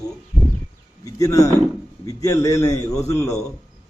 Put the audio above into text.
విద్య లేని రోజుల్లో.